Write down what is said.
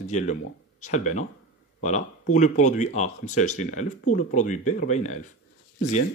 ديال le mois. شحال بعنا؟ Voilà, pour le produit A 25000، pour le produit B 40000. مزيان.